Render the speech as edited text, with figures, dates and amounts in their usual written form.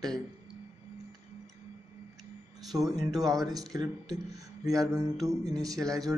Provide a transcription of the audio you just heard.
tag. So into our script we are going to initialize or